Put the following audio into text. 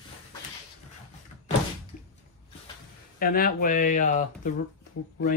And that way the rain